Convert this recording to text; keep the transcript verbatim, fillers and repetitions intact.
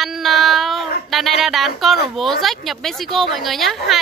Đàn này là đàn con của bố Jack nhập Mexico mọi người nhá. Hai.